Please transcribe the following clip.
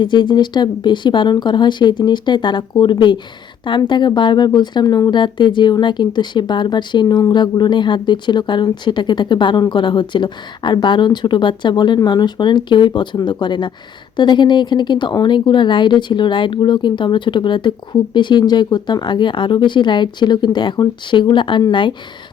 যে জিনিসটা বেশি বারণ করা হয় সেই জিনিসটাই তারা করবেই। তা আমি তাকে বারবার বলছিলাম নোংরাতে যেও না, কিন্তু সে বারবার সেই নোংরাগুলো নিয়ে হাত দিচ্ছিলো, কারণ সেটাকে তাকে বারণ করা হচ্ছিলো। আর বারণ ছোটো বাচ্চা বলেন মানুষ বলেন কেউই পছন্দ করে না। তো দেখেন এখানে কিন্তু অনেকগুলো রাইডও ছিল, রাইডগুলো কিন্তু আমরা ছোটোবেলাতে খুব বেশি এনজয় করতাম। আগে আরও বেশি রাইড ছিল, কিন্তু এখন সেগুলো আর নাই।